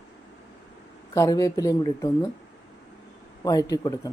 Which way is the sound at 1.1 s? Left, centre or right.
Centre.